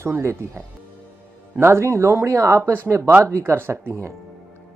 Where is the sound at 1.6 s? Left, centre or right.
Right.